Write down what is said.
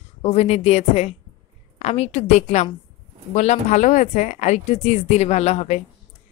ওভেনে দিয়েছে। আমি একটু দেখলাম, বললাম ভালো হয়েছে, আর একটু চিজ দিলে ভালো হবে।